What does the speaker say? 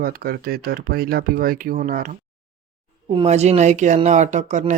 सुरुवात करते. तर पहिला PYQ होणार उमाजी नाईक यांना अटक करण्यात.